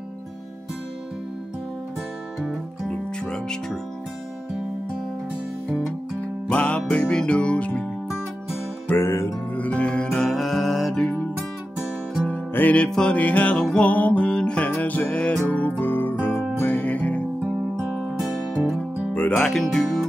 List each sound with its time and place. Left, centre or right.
2.9 s music: centre
6.5 s music: centre
8.8 s music: left
9.6 s music: centre
12.3 s music: left
16.7 s music: left
17.7 s music: centre
19.3 s speech: centre